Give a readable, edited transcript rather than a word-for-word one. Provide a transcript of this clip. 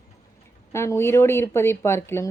நான் உயிரோடு இருப்பதைப் பார்க்கிலும்.